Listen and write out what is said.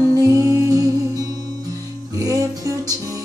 If you take.